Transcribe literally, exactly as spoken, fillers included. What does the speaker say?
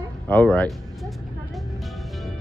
All right.